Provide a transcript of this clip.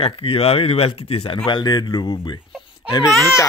Ka kriye, pa vre? Nou pral kite sa. Nou pral dèyè dlo pou bwè. Enben, nou ka.